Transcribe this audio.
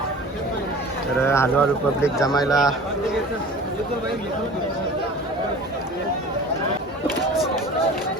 तर हळूहळू पब्लिक जमायला.